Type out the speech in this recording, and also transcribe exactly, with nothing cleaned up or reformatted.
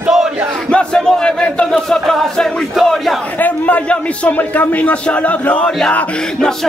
No hacemos eventos, nosotros hacemos historia. En Miami somos el camino hacia la gloria. No hacemos